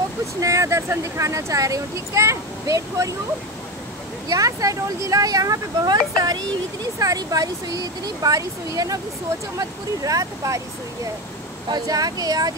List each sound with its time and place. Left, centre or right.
0.4 s speech: right
4.3 s speech: right
11.7 s speech: right